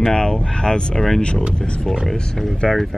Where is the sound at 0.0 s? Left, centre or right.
Left.